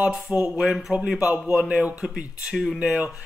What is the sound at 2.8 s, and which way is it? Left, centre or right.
Speech, centre.